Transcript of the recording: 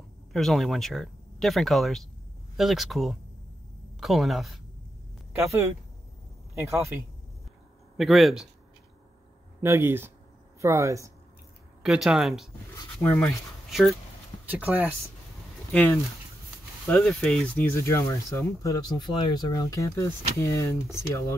There's only one shirt. Different colors. It looks cool. Cool enough. Got food and coffee. McRibs, Nuggies, fries. Good times. Wearing my shirt to class. And Leatherface needs a drummer, so I'm gonna put up some flyers around campus and see how long.